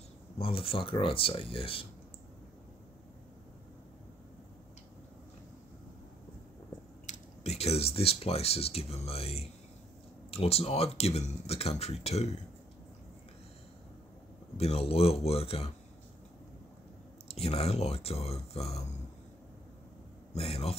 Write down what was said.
Motherfucker, I'd say yes. Because this place has given me, well, it's not, I've given the country too. I've been a loyal worker. You know, like I've, man, I